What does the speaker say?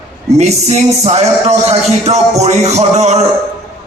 মিচিং স্বায়ত্তশাসিত পৰিষদৰ।